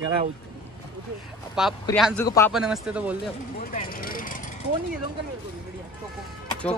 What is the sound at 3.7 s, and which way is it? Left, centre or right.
Vehicle, left.